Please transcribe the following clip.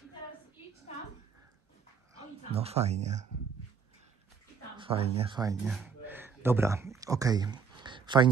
No fajnie. Fajnie, fajnie. Dobra, okej. Fajnie.